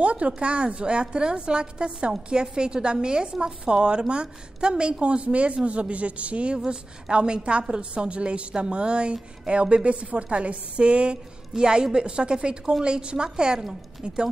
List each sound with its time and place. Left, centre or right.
0.0 s a woman's voice: right
6.5 s a woman's voice: right
11.5 s speech: right